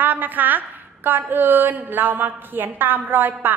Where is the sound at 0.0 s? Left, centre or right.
Right.